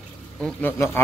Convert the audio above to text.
No, no.